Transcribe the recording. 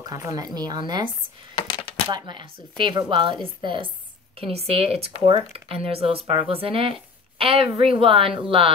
Compliment me on this. But my absolute favorite wallet is this. Can you see it? It's cork and there's little sparkles in it. Everyone loves.